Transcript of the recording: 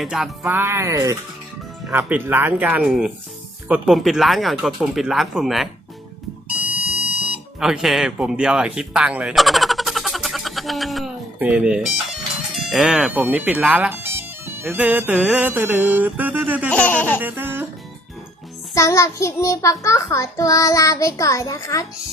จัดไป ปิดร้านกัน กดปุ่มปิดร้านก่อน กดปุ่มปิดร้านปุ่มไหน โอเค ปุ่มเดียวอะคิดตังค์เลยใช่ไหมเนี่ย นี่นี่ เออปุ่มนี้ปิดร้านละ ตื้อตื้อตื้อตื้อตื้อตื้อตื้อตื้อตื้อตื้อ สำหรับคลิปนี้ป๊อกก็ขอตัวลาไปก่อนนะครับ